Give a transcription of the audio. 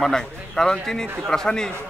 Manai. Karon chini Tiprasani.